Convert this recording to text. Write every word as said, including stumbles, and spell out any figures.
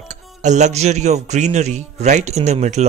A luxury of greenery right in the middle.